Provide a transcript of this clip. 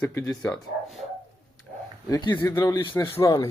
50. Якісь гідравлічні шланги.